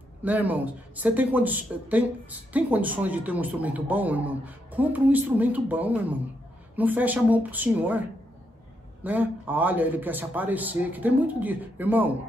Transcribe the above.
Né, irmãos? Você tem condições de ter um instrumento bom, irmão? Compra um instrumento bom, irmão. Não fecha a mão pro Senhor, né? Olha, ele quer se aparecer, que tem muito disso. Irmão,